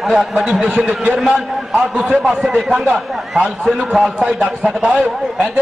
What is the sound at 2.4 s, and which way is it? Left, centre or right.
A man's voice, centre.